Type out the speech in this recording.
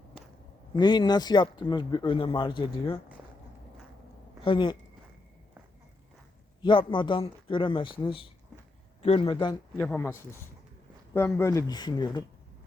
Neyi nasıl yaptığımız bir önem arz ediyor. Hani yapmadan göremezsiniz, görmeden yapamazsınız. Ben böyle düşünüyorum.